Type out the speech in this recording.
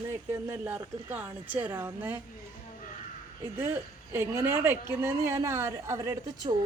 ഒന്ന് എല്ലാവർക്കും കാണിച്ചു തരാവുന്നേ. ഇത് എങ്ങനെയാ വെക്കുന്നതെന്ന് ഞാൻ അവരുടെ അടുത്ത്.